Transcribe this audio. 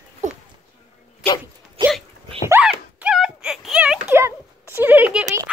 Ah, God, yeah, God, she didn't get me.